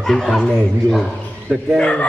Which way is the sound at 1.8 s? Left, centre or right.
Left.